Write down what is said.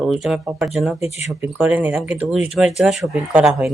উইজডমের পাপার জন্য কিছু শপিং করে নিলাম, কিন্তু উইজডমের জন্য শপিং করা হয়নি।